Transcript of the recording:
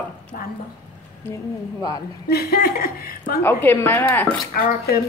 หวานบ่ นิดนึงหวาน เอาเค็มไหมแม่ เอาเติม